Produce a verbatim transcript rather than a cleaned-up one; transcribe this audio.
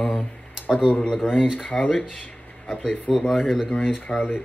Um, I go to LaGrange College. I play football here at LaGrange College.